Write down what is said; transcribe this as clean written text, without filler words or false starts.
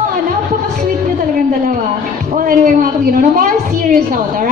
Napaka-sweet niyo talagang dalawa. Well, anyway, mga kapatid, on a more serious note, alright?